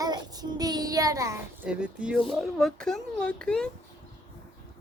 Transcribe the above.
Evet, şimdi yiyorlar. Evet, yiyorlar. Bakın bakın.